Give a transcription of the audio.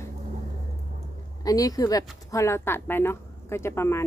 อันนี้คือแบบพอเราตัดไปเนาะก็จะประมาณ